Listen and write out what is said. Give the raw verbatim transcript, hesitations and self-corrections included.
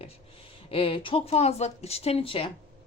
Ee, çok fazla içten içe.